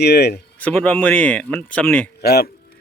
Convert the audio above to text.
เลย สมมุติว่ามื้อนี้มันส่ำนี่ ครับ